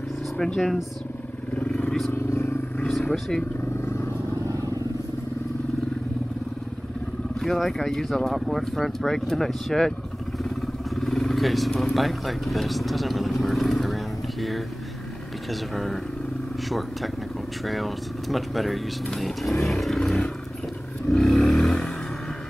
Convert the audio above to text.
Suspension's pretty squishy. I feel like I use a lot more front brake than I should. Okay, so a bike like this doesn't really work around here because of our short technical trails. It's much better using an ATV.